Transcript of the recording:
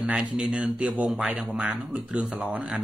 ណែនគ្នានឹងទាវងវាយទាំងប្រមាណនោះដូចគ្រឿងសឡហ្នឹងអា។